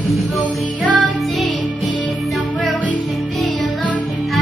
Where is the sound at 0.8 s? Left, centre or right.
Centre.